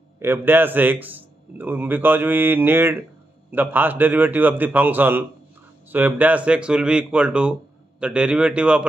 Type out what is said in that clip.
F dash x, because we need the first derivative of the function, so f dash x will be equal to the derivative of